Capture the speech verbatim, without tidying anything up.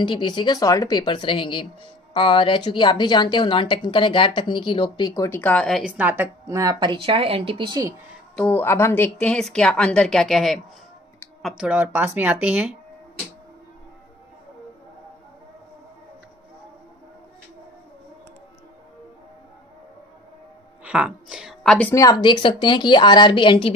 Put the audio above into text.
N T P C के solve papers रहेंगे। और चूंकि आप भी जानते हो नॉन टेक्निकल है, गैर तकनीकी लोकप्रिय कोटि का स्नातक परीक्षा है N T P C. तो अब हम देखते हैं इसके अंदर क्या क्या है। अब थोड़ा और पास में आते हैं। हाँ, अब इसमें आप देख सकते हैं कि ये R R B N T P.